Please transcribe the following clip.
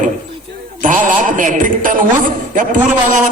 10 lakh metric ton ऊस या पूर भागामध्ये.